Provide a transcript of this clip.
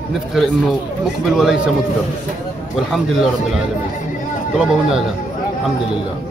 نفتخر انه مقبل وليس مدبر، والحمد لله رب العالمين. طلبه ونالها الحمد لله.